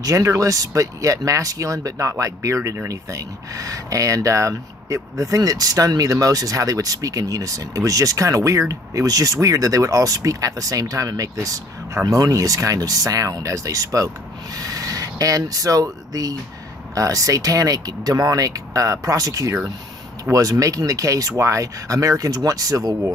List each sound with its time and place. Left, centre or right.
0.0 s speech: right